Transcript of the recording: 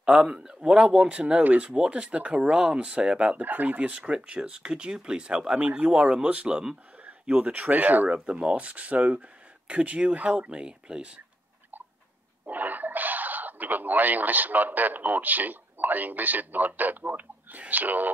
What I want to know is, what does the Quran say about the previous scriptures? Could you please help? I mean, you are a Muslim, you're the treasurer of the mosque, so could you help me, please? Because my English is not that good, see? My English is not that good. So.